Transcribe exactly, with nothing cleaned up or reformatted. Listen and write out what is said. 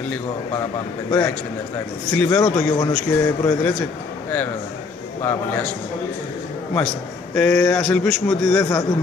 Λίγο παραπάνω, πενήντα έξι πενήντα επτά. Θλιβερό το γεγονός, κύριε Πρόεδρε, έτσι. Ε, βέβαια. Πάρα πολύ άσχημο. Μάλιστα. Ε, ας ελπίσουμε ότι δεν θα δούμε.